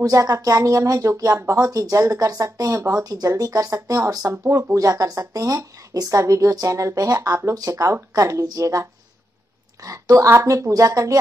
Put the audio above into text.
पूजा का क्या नियम है जो कि आप बहुत ही जल्द कर सकते हैं, बहुत ही जल्दी कर सकते हैं और संपूर्ण पूजा कर सकते हैं, इसका वीडियो चैनल पे है, आप लोग चेकआउट कर लीजिएगा। तो आपने पूजा कर लिया।